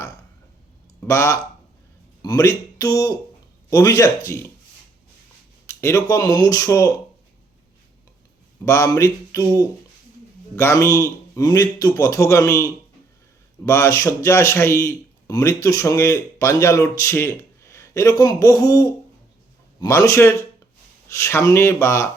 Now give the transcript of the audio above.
বা মৃত্যু অভিযাত্রী, এরকম মুমূর্ষ বা মৃত্যুগামী, মৃত্যু পথগামী বা শয্যাশায়ী, মৃত্যুর সঙ্গে পাঞ্জা লড়ছে, এরকম বহু মানুষের সামনে বা।